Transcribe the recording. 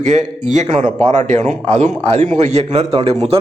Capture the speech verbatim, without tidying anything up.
இயக்குனரை பாராட்டியானும், அதுவும் அறிமுக இயக்குனர் தன்னுடைய முதல்.